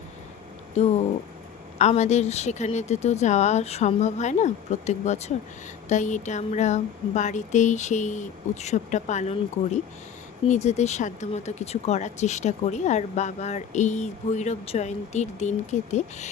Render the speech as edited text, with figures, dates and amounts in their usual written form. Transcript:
তো আমাদের সেখানেতে তো যাওয়া সম্ভব হয় না প্রত্যেক বছর, তাই এটা আমরা বাড়িতেই সেই উৎসবটা পালন করি, নিজেদের সাধ্যমতো কিছু করার চেষ্টা করি। আর বাবার এই ভৈরব জয়ন্তীর দিনকেতে।